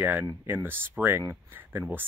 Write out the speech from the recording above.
Again in the spring, then we'll